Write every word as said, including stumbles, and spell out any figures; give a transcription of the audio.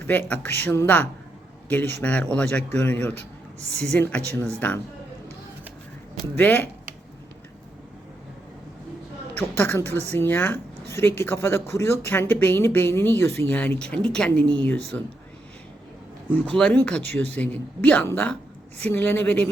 Ve akışında gelişmeler olacak görünüyor sizin açınızdan. Ve çok takıntılısın ya. Sürekli kafada kuruyor. Kendi beyni beynini yiyorsun yani. Kendi kendini yiyorsun. Uykuların kaçıyor senin. Bir anda sinirlenebilir.